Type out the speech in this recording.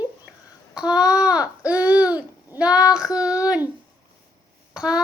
คออือนอคืน คอ